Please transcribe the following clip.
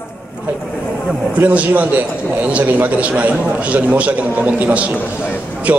はい、暮れの G1 で2着に負けてしまい、非常に申し訳なく思っていますし、今日。